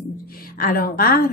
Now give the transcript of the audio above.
الان قهر.